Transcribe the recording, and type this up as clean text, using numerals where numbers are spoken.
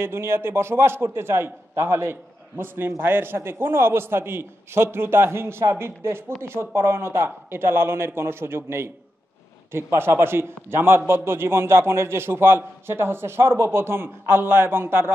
দুনিয়াতে বসবাস করতে চাই, তাহলে মুসলিম ভাইয়ের সাথে কোনো অবস্থাতেই শত্রুতা, হিংসা, বিদ্বেষ, প্রতিশোধ পরায়ণতা এটা লালনের কোনো সুযোগ নেই। ঠিক পাশাপাশি জামাতবদ্ধ জীবনযাপনের যে সুফল, সেটা হচ্ছে সর্বপ্রথম আল্লাহ এবং তার